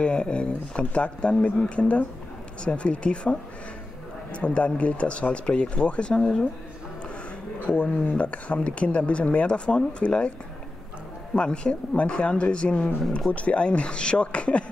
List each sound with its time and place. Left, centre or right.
0.0 s speech: left
7.6 s speech: left
11.3 s speech: left